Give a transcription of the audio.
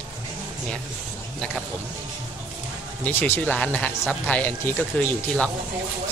เนี่ย นะครับผม นี่ชื่อร้านนะฮะซับไทยแอนทีก็คืออยู่ที่ล็อก